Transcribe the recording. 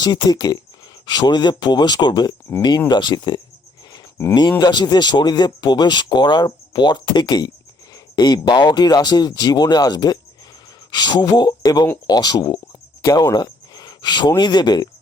থেকে শনিদেব প্রবেশ করবে মীন রাশিতে। মীন রাশিতে শনিদেব প্রবেশ করার পর থেকেই এই 12টি রাশির জীবনে আসবে শুভ এবং অশুভ। কেননা শনিদেবের